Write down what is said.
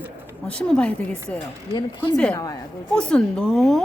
심어봐야 되겠어요. 얘는 계속 근데 나와요. 꽃은 너무.